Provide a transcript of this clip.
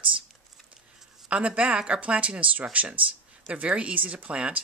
On the back are planting instructions. They're very easy to plant.